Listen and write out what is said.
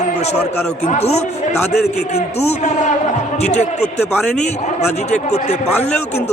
সরকারও কিন্তু তাদেরকে কিন্তু ডিটেক্ট করতে পারেনি, বা ডিটেক্ট করতে পারলেও কিন্তু।